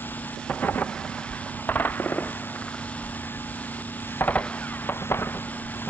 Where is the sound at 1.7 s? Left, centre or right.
Left.